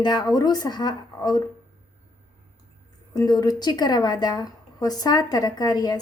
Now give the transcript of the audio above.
ಅವರೂ ಸಹ ಅವರು ಒಂದು ರುಚಿಕರವಾದ ಹೊಸ ತರಕಾರಿಯ.